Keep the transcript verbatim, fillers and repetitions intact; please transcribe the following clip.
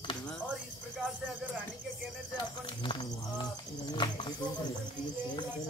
और इस प्रकार से अगर रानी के कहने से अपन।